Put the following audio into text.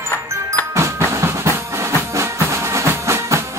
(no speech)